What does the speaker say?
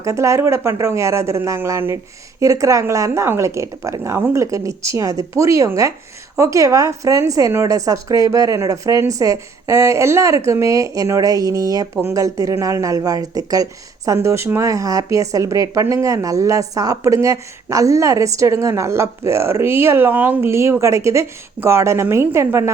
பக்கத்தில் அறுவடை பண்ணுறவங்க யாராவது இருந்தாங்களான்னு இருக்கிறாங்களா இருந்தால் அவங்கள கேட்டு பாருங்கள், அவங்களுக்கு நிச்சயம் அது புரியுங்க. ஓகேவா ஃப்ரெண்ட்ஸ்? என்னோடய சப்ஸ்கிரைபர், என்னோடய ஃப்ரெண்ட்ஸு எல்லாருக்குமே என்னோடய இனிய பொங்கல் திருநாள் நல்வாழ்த்துக்கள். சந்தோஷமாக ஹாப்பியாக செலிப்ரேட் பண்ணுங்கள், நல்லா சாப்பிடுங்க, நல்லா ரெஸ்ட் எடுங்க. நல்லா பெரிய லாங் லீவ் கிடைக்கிது. கார்டனை மெயின்டைன் பண்ண.